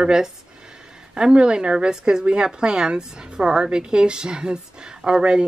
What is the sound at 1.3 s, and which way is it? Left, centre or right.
Speech, right.